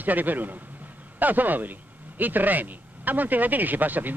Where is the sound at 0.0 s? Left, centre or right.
Right.